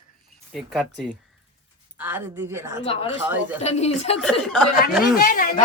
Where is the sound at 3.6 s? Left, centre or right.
Left.